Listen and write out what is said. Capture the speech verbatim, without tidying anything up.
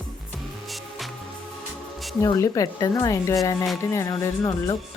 ഇനി ഉള്ളി പെട്ടെന്ന് വഴണ്ടി വരാനായിട്ട് ഞാനിവിടെ ഒരു നുള്ളു ഉപ്പ്.